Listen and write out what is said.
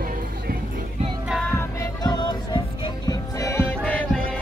Witamy tu wszystkich i przybyłych.